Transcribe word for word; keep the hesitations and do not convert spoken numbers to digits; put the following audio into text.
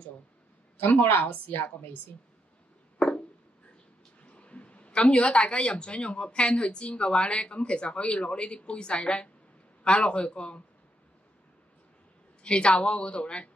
咁好啦，我試下個味先。咁如果大家又唔想用個 pan 去煎嘅話咧，咁其實可以攞呢啲杯仔咧，擺落去個氣炸鍋嗰度咧。